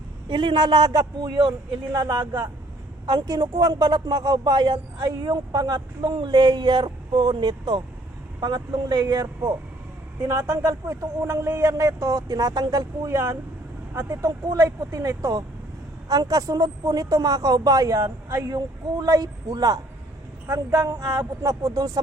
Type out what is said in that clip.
Ilinalaga po yun, ilinalaga. Ang kinukuhang balat, mga kaubayan, ay yung pangatlong layer po nito. Pangatlong layer po. Tinatanggal po itong unang layer na ito, tinatanggal po yan. At itong kulay puti na ito, ang kasunod po nito, mga kaubayan, ay yung kulay pula. Hanggang abot na po doon sa